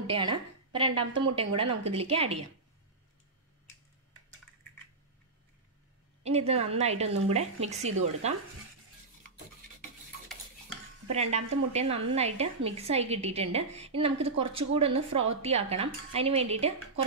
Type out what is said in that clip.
മുട്ടയാണ്. അപ്പോൾ രണ്ടാമത്തെ മുട്ടയും കൂടെ നമുക്കിതിലേക്ക് ആഡ് ചെയ്യാം. ഇനി ഇത് നന്നായിട്ട് ഒന്നും കൂടെ മിക്സ് ചെയ്ത് കൊടുക്കാം. അപ്പോൾ രണ്ടാമത്തെ മുട്ടയും നന്നായിട്ട് മിക്സായി കിട്ടിയിട്ടുണ്ട്. ഇനി നമുക്കിത് കുറച്ചുകൂടെ ഒന്ന് ഫ്രോത്തി ആക്കണം. അതിന് വേണ്ടിയിട്ട്